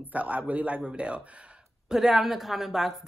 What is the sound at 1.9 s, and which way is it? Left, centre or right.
Speech, centre.